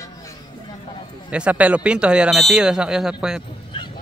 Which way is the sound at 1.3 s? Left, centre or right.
Centre.